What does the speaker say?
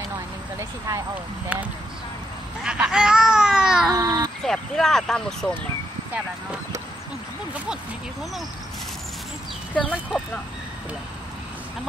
หน่อยๆหนึ่งก็เลยสิทายเอาแต่ แซ่บที่ล่าตามบทสมอ่ะ แซ่บแล้วเนาะ กระปุ่นกระปุ่นอีกคนนึง เครื่องมันครบเนาะ อันบ